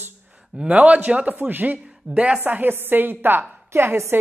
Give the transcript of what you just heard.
Não adianta fugir dessa receita, que é a receita.